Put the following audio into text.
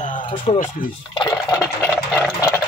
Ошко 10 30।